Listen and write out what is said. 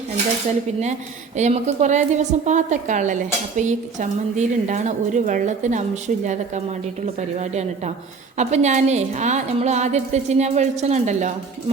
എന്താ വെച്ചാൽ പിന്നെ നമുക്ക് കുറേ ദിവസം പാത്തക്കാളല്ലേ. അപ്പോൾ ഈ ചമ്മന്തിയിലുണ്ടാണ് ഒരു വെള്ളത്തിന് അംശം ഇല്ലാതാക്കാൻ വേണ്ടിയിട്ടുള്ള പരിപാടിയാണ് കേട്ടോ. അപ്പം ഞാൻ നമ്മൾ ആദ്യം എടുത്ത് വെച്ചിന് ആ വെളിച്ചെണ്ണ ഉണ്ടല്ലോ,